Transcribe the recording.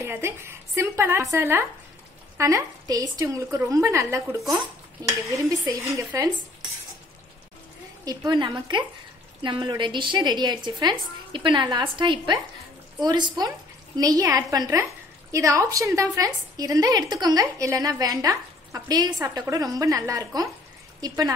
கிடையாது, சிம்பிளா மசாலா, ஆனா டேஸ்ட் உங்களுக்கு ரொம்ப நல்லா கொடுக்கும். நீங்க விரும்பி செய்வீங்க ஃப்ரெண்ட்ஸ். இப்போ நமக்கு நம்மளோட டிஷ்ஷை ரெடி ஆயிடுச்சு ஃப்ரெண்ட்ஸ். இப்போ நான் லாஸ்டா இப்போ ஒரு ஸ்பூன் நெய்யை ஆட் பண்றேன். இது ஆப்ஷன் தான் ஃப்ரெண்ட்ஸ், இருந்தா எடுத்துக்கோங்க, இல்லைன்னா வேண்டாம். அப்படியே சாப்பிட்டா கூட ரொம்ப நல்லா இருக்கும். இப்போ நான்